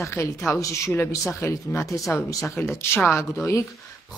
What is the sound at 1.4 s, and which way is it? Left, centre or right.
A woman's voice, left.